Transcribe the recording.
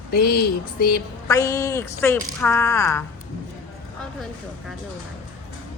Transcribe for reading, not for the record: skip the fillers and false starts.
ตีอีก10 ตีอีก10ค่ะ เข้า turn จั่วการ์ดหนึ่งใบ